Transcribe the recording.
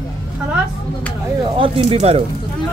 خلاص. أيوه، और तीन भी मारो।